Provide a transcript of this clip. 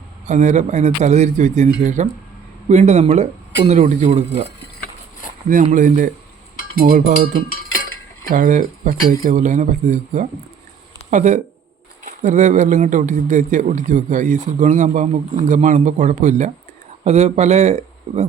അന്നേരം അതിനെ തലതിരിച്ച് വെച്ചതിന് ശേഷം വീണ്ടും നമ്മൾ ഒന്നുകൂടി ഒട്ടിച്ച് കൊടുക്കുക. ഇത് നമ്മളിതിന്റെ മുകൾ ഭാഗത്തും താഴെ പശ തേച്ച പോലെ തന്നെ പശ തേക്കുക. അത് വെറുതെ വിരലിങ്ങോട്ട് ഒട്ടിച്ച് തേച്ച് ഒട്ടിച്ച് വെക്കുക. ഈ സിലിക്കോൺ ഗമ്മാകുമ്പോൾ കുഴപ്പമില്ല. അത് പല.